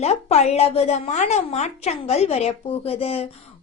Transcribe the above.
பலவிதமான மாற்றங்கள் வரப்போகுது.